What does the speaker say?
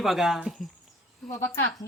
बघा. तू बाबा काप.